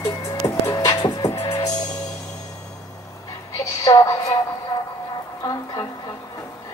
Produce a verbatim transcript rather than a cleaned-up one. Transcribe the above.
It's so.